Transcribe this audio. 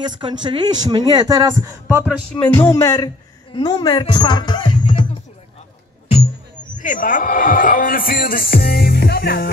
Nie skończyliśmy, nie, teraz poprosimy numer czwarty. Chyba. I wanna feel the same.